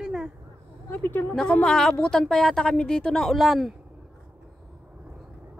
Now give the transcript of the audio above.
Naku, maaabutan pa yata kami dito ng ulan.